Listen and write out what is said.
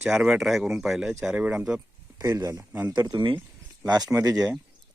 चार वेळा ट्राय करून पाहिलं आहे, चार वेळा आमचा फेल झाला. नंतर तुम्ही लास्टमध्ये जे आहे.